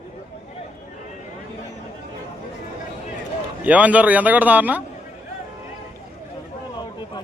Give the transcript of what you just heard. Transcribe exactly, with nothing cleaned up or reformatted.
ఏమని సార్, ఎంత కడుతున్నారన్నా?